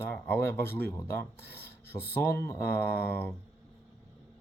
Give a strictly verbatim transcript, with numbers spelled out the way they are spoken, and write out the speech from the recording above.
Да? Але важливо, да, що сон е,